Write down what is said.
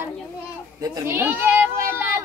De terminar. Si llevo el